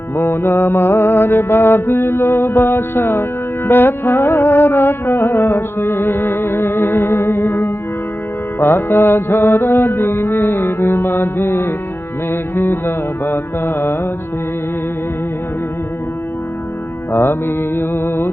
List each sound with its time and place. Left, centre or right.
0.2 s music: left
17.1 s music: left